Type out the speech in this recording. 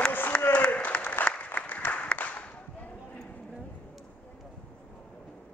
Posudek!